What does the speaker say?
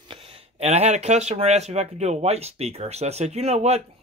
And I had a customer ask me if I could do a white speaker. So I said, you know what?